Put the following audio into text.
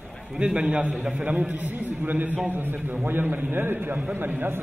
Vous venez de Malinas, il a fait la monte ici, c'est d'où la naissance de cette Royale Malinelle, et puis après Malinas.